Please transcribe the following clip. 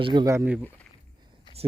গুলো আমি।